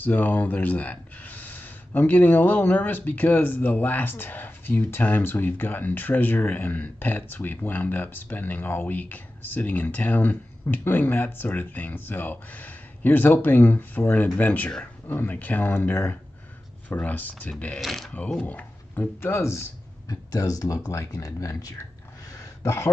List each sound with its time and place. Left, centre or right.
0.0 s speech: left
17.7 s speech: centre
18.4 s speech: left
19.3 s speech: left
20.1 s speech: left
22.3 s a sound: left